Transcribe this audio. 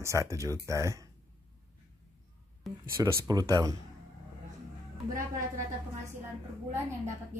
1 juta ya. Sudah 10 tahun. Berapa rata-rata penghasilan per bulan yang dapat?